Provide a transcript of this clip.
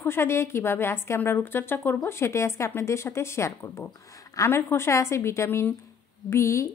খোসা দিয়ে কিভাবে আজকে আমরা রূপচর্চা করব সেটাই আজকে আপনাদের সাথে শেয়ার করব। আমের খোসায় আছে ভিটামিন বি।